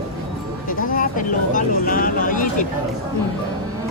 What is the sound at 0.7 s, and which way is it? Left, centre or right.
Speech, left.